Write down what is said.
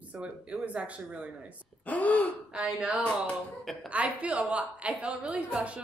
So it was actually really nice. I know. I feel a lot. I felt really special.